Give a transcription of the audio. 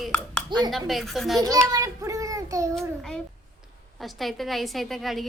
అన్నం పెడుతున్నారు. ఫస్ట్ అయితే రైస్ అయితే కడిగి.